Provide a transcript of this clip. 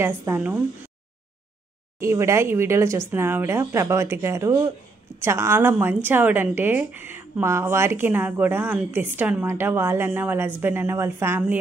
చేస్తాను. ఈవిడ ఈ వీడియోలో చూస్తున్న ఆవిడ ప్రభావతి గారు చాలా మంచి ఆవిడంటే మా వారికి నాకు కూడా అంత ఇష్టం అనమాట. వాళ్ళన్నా వాళ్ళ హస్బెండ్ అన్న వాళ్ళ ఫ్యామిలీ.